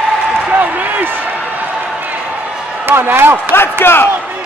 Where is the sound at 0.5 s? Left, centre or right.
Right.